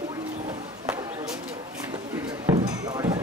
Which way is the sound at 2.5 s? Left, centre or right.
Centre.